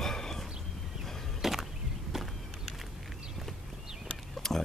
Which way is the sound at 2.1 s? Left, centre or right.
Centre.